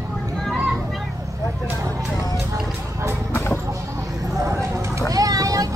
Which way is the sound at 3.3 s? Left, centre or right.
Left.